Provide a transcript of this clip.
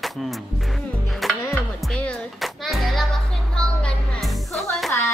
เก่งมากหมดแก้วเลยมาเดี๋ยวเรามาขึ้นห้องกันค่ะทุกคนค่ะ